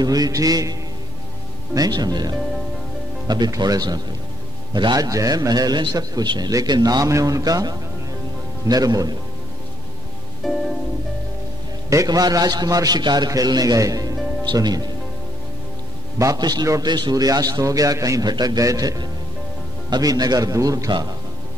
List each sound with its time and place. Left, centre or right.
0.0 s a man's voice: right
7.1 s a man's voice: right
10.4 s music: centre
11.9 s a man's voice: right
13.0 s a man's voice: right
14.5 s speech: right
16.3 s a man's voice: right
18.2 s a man's voice: right